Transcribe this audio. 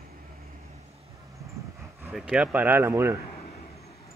Se queda parada la mona.